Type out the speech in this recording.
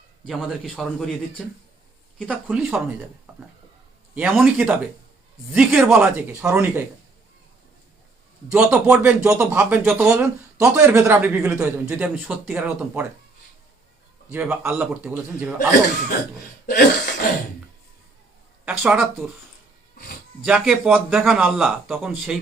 যে আমাদেরকে স্মরণ করিয়ে দিচ্ছেন। কিতাব খুললেই স্মরণ হয়ে যাবে আপনার। এমনই কিতাবে জিকের বলা আছে কি স্মরণিকা। এখানে যত পড়বেন, যত ভাববেন, যত বলবেন, তত এর ভেতরে আপনি বিগলিত হয়ে যাবেন, যদি আপনি সত্যিকারের মতন পড়েন, যেভাবে আল্লাহ পড়তে বলেছেন, যেভাবে আল্লাহ অনুসরণ করতে বলেছেন। 178, যাকে পথ দেখান আল্লাহ তখন সেই।